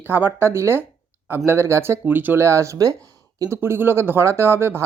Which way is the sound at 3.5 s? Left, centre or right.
Right.